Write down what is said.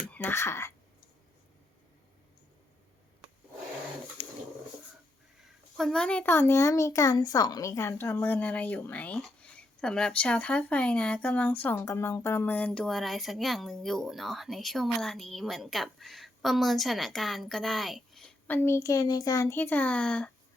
นะคะ คุณว่าในตอนนี้มีการส่องมีการประเมินอะไรอยู่ไหม สำหรับชาวธาตุไฟนะกำลังส่องกำลังประเมินดูอะไรสักอย่างหนึ่งอยู่เนาะในช่วงเวลานี้เหมือนกับประเมินสถานการณ์ก็ได้ มันมีเกณฑ์ในการที่จะ